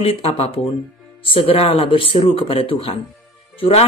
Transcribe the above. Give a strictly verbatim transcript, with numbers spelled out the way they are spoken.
Apapun, segeralah berseru kepada Tuhan. Curah.